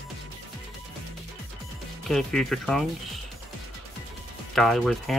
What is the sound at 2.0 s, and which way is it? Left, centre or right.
Speech, centre.